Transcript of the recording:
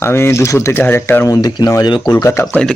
আমি 200 থেকে 1000 টাকার মধ্যে নেওয়া যাবে কলকাতা। এটা।